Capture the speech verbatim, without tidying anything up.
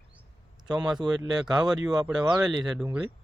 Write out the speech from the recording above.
ચોમાસું એટલે ઘાવરિયું આપણે વાવેલી છે ડુંગળી.